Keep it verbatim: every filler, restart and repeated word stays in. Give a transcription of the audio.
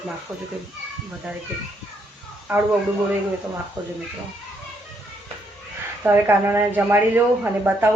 માફ કરજો કે વધારે કે આડું અવડું બોલાઈ ગયું તો માફ કરજો મિત્રો. તો હવે કાનાને જમાડી લો અને બતાવું.